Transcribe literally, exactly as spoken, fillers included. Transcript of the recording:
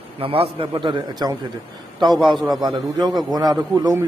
နမတ်နဲ့ပတ်သက်တဲ့အကြောင်းဖြစ်တယ်။တောက်ပါဆိုတာဘာလဲလူတယောက်ကဂွနာတစ်ခုလုံးပြီး။